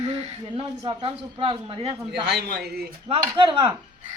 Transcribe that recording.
என்ன வச்சு சாப்பிட்டாலும் சூப்பராக இருக்கும் மாதிரி தான். இது நியாயமா இது? வா, உட்காரு வா.